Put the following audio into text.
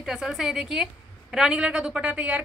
Tassels हैं, ये देखिए रानी कलर का दुपट्टा तैयार।